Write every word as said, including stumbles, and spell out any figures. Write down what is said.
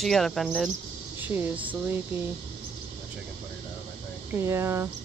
She got offended. She is sleepy. The chicken put her down, I think. Yeah.